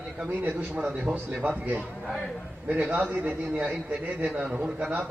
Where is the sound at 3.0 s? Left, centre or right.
Right.